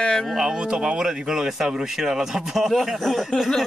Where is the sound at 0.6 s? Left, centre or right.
Right.